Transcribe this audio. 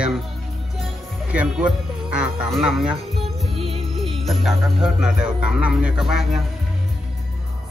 Kenwood A85 nhá. Tất cả các thớt là đều 85 nha các bác nhá.